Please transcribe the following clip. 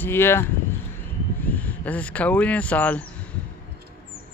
Hier, das ist Karolinensaal.